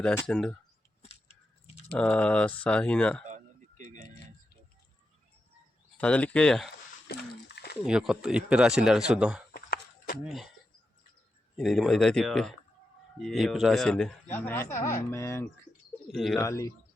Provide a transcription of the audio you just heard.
రాసిండు. సాహినా తాజా లిక్కయ్యా. ఇక కొత్త ఇప్పి రాసిండు, చూద్దాం. ఇదైతే ఇప్పి రాసిండు. మయాంక్ లాలి.